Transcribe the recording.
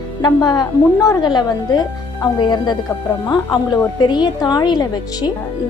நம்ம முன்னோர்களை வந்து அவங்க இறந்ததுக்கு அப்புறமா அவங்கள ஒரு பெரிய தாழியில் வச்சு.